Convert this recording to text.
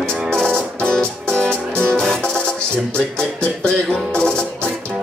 Siempre que te pregunto.